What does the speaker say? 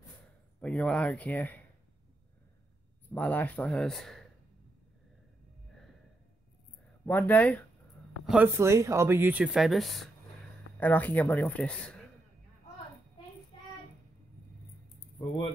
But you know what? I don't care. It's my life, not hers. One day, hopefully, I'll be YouTube famous and I can get money off this. Oh, thanks, Dad. Well, what?